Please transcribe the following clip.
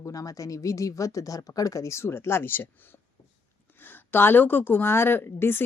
ગુનામાં તેની વિધિવત ધરપકડ કરી સુરત લાવી છે. તો આલોક કુમાર ડીસી.